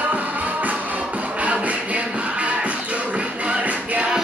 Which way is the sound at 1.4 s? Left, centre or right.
Right.